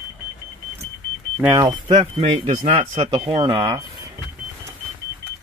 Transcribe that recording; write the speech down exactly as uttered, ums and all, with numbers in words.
Now, TheftMate does not set the horn off.